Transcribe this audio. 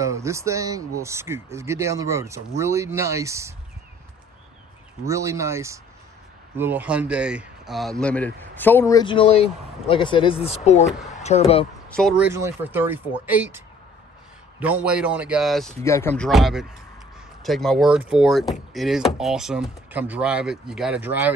So this thing will scoot. Let's get down the road. It's a really nice little Hyundai Limited. Sold originally, like I said, is the Sport Turbo. Sold originally for $34,800. Don't wait on it, guys. You got to come drive it. Take my word for it. It is awesome. Come drive it. You got to drive it.